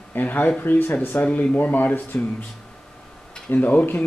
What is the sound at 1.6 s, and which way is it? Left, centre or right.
Speech, left.